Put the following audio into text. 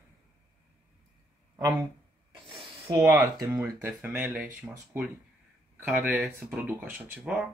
Am foarte multe femele și masculi care să produc așa ceva.